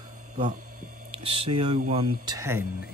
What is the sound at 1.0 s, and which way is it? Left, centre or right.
Typing, right.